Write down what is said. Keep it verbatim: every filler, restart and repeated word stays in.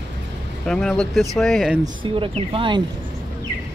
But I'm gonna look this way and see what I can find.